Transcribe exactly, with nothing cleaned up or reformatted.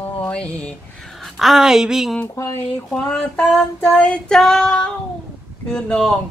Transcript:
อย อ้ายวิ่งไขว่คว้าตามใจเจ้า คือน้อง